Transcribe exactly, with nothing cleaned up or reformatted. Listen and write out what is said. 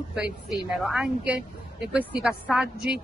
Tutto è effimero, anche questi passaggi.